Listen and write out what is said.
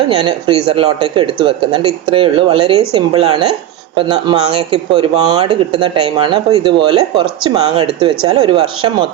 ഞാൻ ഫ്രീസറിലോട്ടേക്ക് എടുത്ത് വെക്കുന്നുണ്ട്. ഇത്രയേ ഉള്ളൂ, വളരെ സിമ്പിളാണ്. അപ്പോൾ മാങ്ങയൊക്കെ ഇപ്പോൾ ഒരുപാട് കിട്ടുന്ന ടൈമാണ്. അപ്പോൾ ഇതുപോലെ കുറച്ച് മാങ്ങ എടുത്ത് വെച്ചാൽ ഒരു വർഷം മൊത്തം.